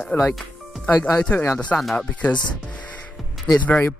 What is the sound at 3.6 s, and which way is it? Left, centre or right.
Speech, left.